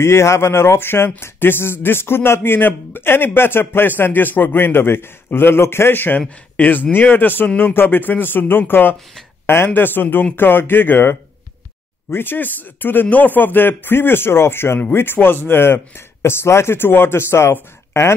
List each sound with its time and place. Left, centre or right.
0.0 s speech: left